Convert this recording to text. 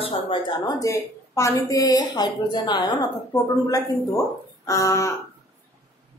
সবাই জানো যে পানিতে হাইড্রোজেন আয়ন অর্থাৎ প্রোটনগুলো কিন্তু